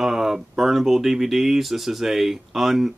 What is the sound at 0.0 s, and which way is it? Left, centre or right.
Speech, centre.